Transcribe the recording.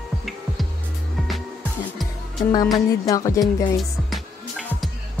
Yan. Namamanhid na ako dyan, guys.